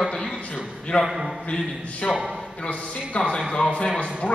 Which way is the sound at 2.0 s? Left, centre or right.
Left.